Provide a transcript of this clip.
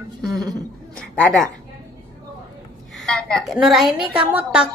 Tak ada. Tak ada. Okay. Nuraini, kamu.